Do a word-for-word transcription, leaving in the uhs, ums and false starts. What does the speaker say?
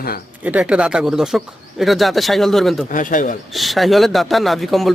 হ্যাঁ। এটা একটা দাতা গরু দর্শক, এটা যাতে শাহিওয়াল ধরবেন তো? হ্যাঁ, সাইওয়াল। শাহিওয়ালের দাতা, নাভি কম্বল।